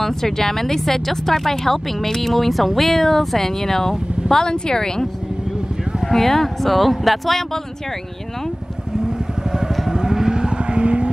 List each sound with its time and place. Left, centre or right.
0.0 s speech: centre
6.0 s speech: centre
9.0 s vehicle: centre